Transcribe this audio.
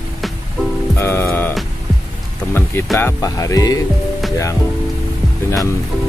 Teman kita Pak Hari yang dengan